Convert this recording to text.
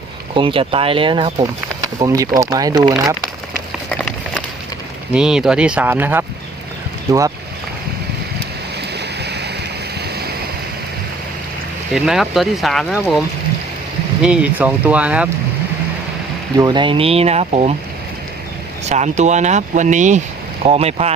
คงจะตายแล้วนะครับผมเดี๋ยวผมหยิบออกมาให้ดูนะครับ นี่ตัวที่สามนะครับ ดูครับ เห็นไหมครับตัวที่สามนะครับผม นี่อีกสองตัวนะครับ อยู่ในนี้นะครับผม สามตัวนะครับ วันนี้ก็ไม่พลาด